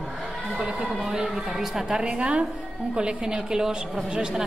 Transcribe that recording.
Un colegio como el Guitarrista Tárrega, un colegio en el que los profesores están